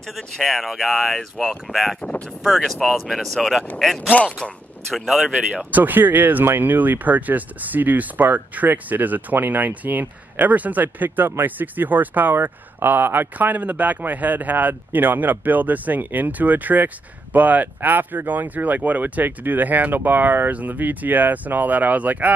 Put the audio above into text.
To the channel, guys. Welcome back to Fergus Falls, Minnesota, and welcome to another video. So here is my newly purchased Sea-Doo Spark Trixx. It is a 2019. Ever since I picked up my 60 horsepower, I kind of in the back of my head had, you know, I'm gonna build this thing into a Trixx, but after going through like what it would take to do the handlebars and the VTS and all that, I was like,